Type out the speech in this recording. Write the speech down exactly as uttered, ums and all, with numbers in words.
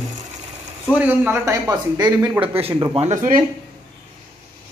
சூரிய வந்து நல்லா time passing, daily மீன் கூட பேசிட்டு இருப்பான் இல்லை சூரிய?